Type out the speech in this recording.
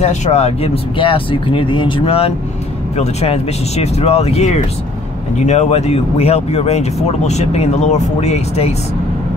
Test drive, give them some gas so you can hear the engine run, feel the transmission shift through all the gears, and you know whether we help you arrange affordable shipping in the lower 48 states.